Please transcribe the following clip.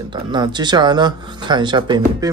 单。那接下来呢，看一下背面，背。